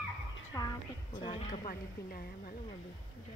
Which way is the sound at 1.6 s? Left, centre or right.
Left.